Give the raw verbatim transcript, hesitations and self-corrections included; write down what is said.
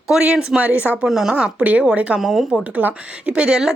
Koreans மாதிரி சாப்பிட்ணுன்னா அப்படியே உடைக்காமவும் போட்டுக்கலாம். இப்போ இது எல்லாம்.